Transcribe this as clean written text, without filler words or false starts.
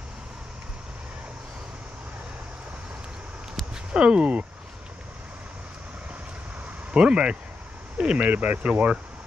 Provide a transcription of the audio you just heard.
Oh, put him back. He made it back to the water.